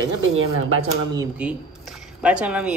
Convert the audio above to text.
Nhất bên em là 350.000 một ký. 350.